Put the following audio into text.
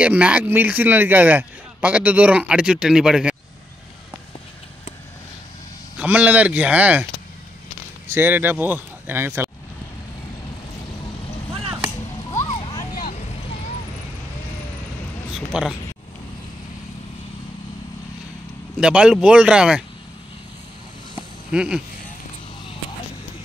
Make மீல்ஸ்ன்னு இருக்காத, பக்கத்து தூரம் அடிச்சு விட்டேன். நீ படுக்க கம்மலில் தான் இருக்கியா? சரிடா போ. எனக்கு சூப்பரா இந்த பால் போல்றா அவன். ம்.